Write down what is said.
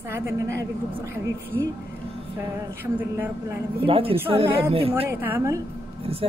سعادة ان أنا اقابل دكتور حبيب فيه، فالحمد لله رب العالمين. وان شاء ابعتي رسالة الله هقدم لأبنائك. ورقة عمل. رسالة.